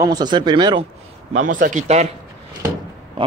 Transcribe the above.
Vamos a hacer primero, vamos a quitar.